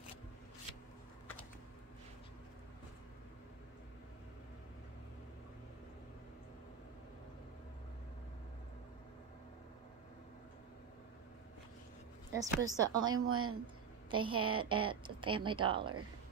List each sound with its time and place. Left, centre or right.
12.3 s speech: centre
13.0 s a woman's voice: right
14.1 s speech: centre